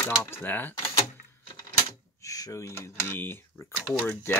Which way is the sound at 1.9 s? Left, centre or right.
Left.